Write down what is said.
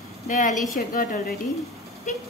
There, Alicia got already. Tick.